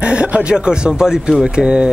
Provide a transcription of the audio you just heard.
Oggi ho corso un po' di più perché